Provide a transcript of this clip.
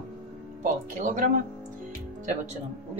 Pola kilograma. Trebat će nam.